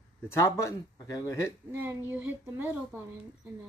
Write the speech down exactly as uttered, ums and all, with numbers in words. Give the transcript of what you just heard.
The top button? Okay, I'm gonna hit. And then you hit the middle button, and then.